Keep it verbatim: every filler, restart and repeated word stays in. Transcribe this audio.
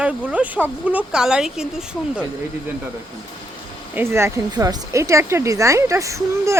গুলো সবগুলো কালারই কিন্তু সুন্দর। এই যে- এই ডিজাইনটা দেখেন। এই যে দেখেন ভিউয়ার্স, এটা একটা ডিজাইন, এটা সুন্দর।